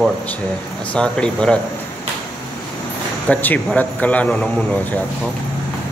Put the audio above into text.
છે. આ સાંકડી ભરત, કચ્છી ભરત કલાનો નમૂનો છે આખો.